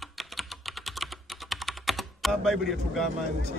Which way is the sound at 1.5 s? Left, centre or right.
Centre.